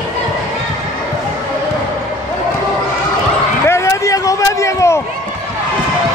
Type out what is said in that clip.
Ve, Diego, ve, Diego.